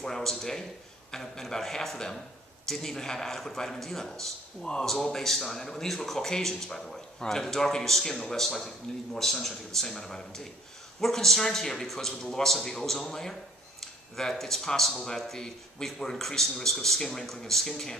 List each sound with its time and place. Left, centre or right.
0.0 s speech: centre